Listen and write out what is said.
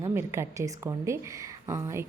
మీరు కట్ చేసుకోండి.